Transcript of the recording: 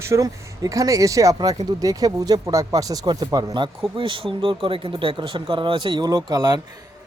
Showroom. এখানে এসে আপনারা কিন্তু দেখে বুঝে প্রোডাক্ট পারচেস করতে পারবেন না। খুবই সুন্দর করে কিন্তু ডেকোরেশন করা রয়েছে, ইয়েলো কালার।